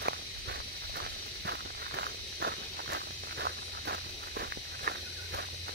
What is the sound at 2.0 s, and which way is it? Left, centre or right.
Walk, right.